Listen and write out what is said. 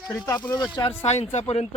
तर इथं आपण जवळजवळ 4-6 इंचापर्यंत.